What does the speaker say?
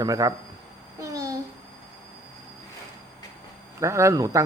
ไหมครับ ไม่มี แล้วหนูตั้ง